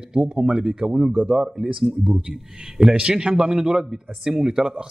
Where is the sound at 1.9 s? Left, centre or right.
Right; by 4.7 s centre.